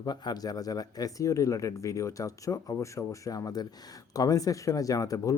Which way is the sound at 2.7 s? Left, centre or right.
Left.